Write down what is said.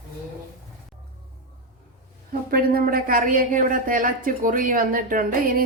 അപ്പോഴും നമ്മുടെ കറിയൊക്കെ ഇവിടെ തിളച്ച് കുറുകി വന്നിട്ടുണ്ട്. ഇനി